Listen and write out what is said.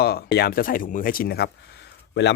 พยายามจะใส่ถุงมือให้ชินนะครับ เวลา